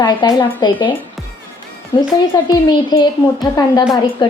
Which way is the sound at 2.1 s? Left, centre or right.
Centre.